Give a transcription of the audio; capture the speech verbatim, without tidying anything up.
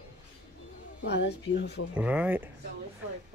Wow, that's beautiful. Right.